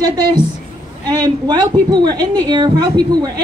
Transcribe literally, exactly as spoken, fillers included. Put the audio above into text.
Did this um, while people were in the air, while people were